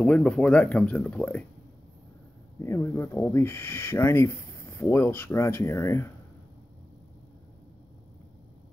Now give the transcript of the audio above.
Win before that comes into play. And we've got all these shiny foil scratching area.